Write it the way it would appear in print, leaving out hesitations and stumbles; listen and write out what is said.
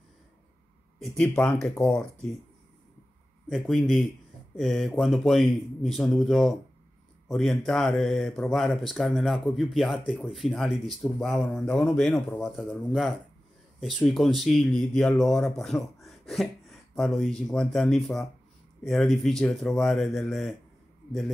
E tip anche corti. E quindi quando poi mi sono dovuto orientare, provare a pescare nelle acque più piatte, quei finali disturbavano, non andavano bene, ho provato ad allungare. E sui consigli di allora, parlo di 50 anni fa, era difficile trovare delle